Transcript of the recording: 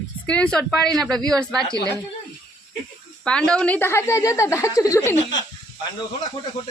Screenshot પાડીને આપણે viewers વાંચી લે. પાંડવ નહીં તો સાચા જ હતા, સાચું જોઈને. પાંડવ થોડા ખોટે ખોટે.